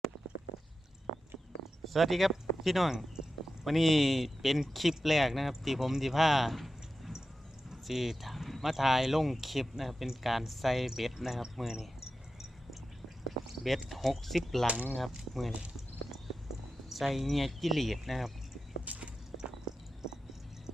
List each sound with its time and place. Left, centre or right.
1.8 s speech: centre
2.9 s a sound: centre
3.7 s speech: centre
7.9 s clip-clop: centre
8.6 s speech: centre
13.7 s speech: centre
14.7 s speech: right
14.9 s speech: centre
16.9 s speech: centre
18.9 s walk: right